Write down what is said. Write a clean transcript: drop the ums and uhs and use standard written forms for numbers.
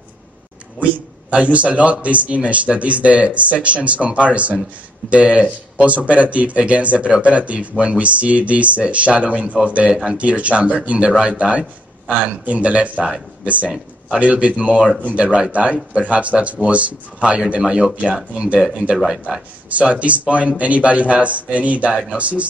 I use a lot this image that is the sections comparison, the postoperative against the preoperative, when we see this shallowing of the anterior chamber in the right eye and in the left eye, the same. A little bit more in the right eye, perhaps that was higher the myopia in the right eye. So at this point, anybody has any diagnosis?